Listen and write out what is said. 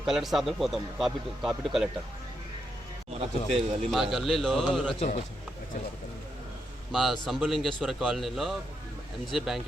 Collector సాబ్ దగ్గర పోతాం, copy to collector. మా గల్లీలో, మా శంభులింగేశ్వర కాలనీలో ఎంజీ బ్యాంక్.